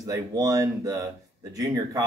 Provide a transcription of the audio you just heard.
They won the junior college.